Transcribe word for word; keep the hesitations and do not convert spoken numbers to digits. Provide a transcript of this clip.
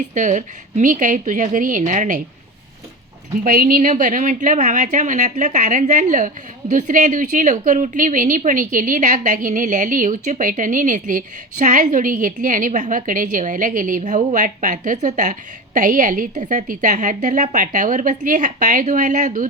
तर मी काही तुझ्या घरी येणार नाही. बहिणीनं बरं म्हटलं, भावाच्या मनातलं कारण जाणलं. दुसऱ्या दिवशी लवकर उठली, वेणीफणी केली, दागदागिने ल्याली, उच्च पैठणी नेसली, शाल जोडी घेतली आणि भावाकडे जेवायला गेली. भाऊ वाट पाहतच होता. ताई आली तसा तिचा हात धरला, पाटावर बसली, पाय धुवायला दूध.